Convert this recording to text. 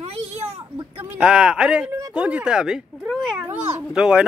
अरे, कौन जीता है अभी? Draw है। Draw है ना?